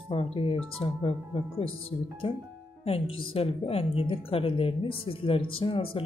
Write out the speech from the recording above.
Fahriye Evcen ve Burak Özçivit'ten en güzel ve en yeni karelerini sizler için hazırladım.